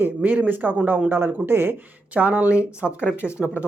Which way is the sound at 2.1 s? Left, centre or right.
Right.